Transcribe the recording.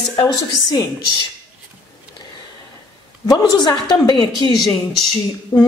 É o suficiente. Vamos usar também aqui, gente,